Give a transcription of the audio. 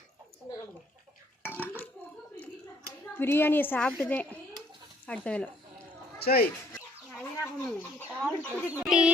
பிரியாணியை சாப்பிட்டுதேன் அடுத்த வேலை. சரி.